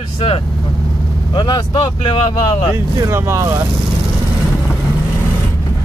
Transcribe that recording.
Все. У нас топлива мало. Бензина мало.